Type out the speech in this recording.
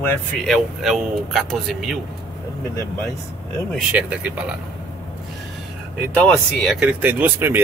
F é o 14.000, eu não me lembro mais. Eu não enxergo daqui para lá não. Então assim, é aquele que tem duas primeiras.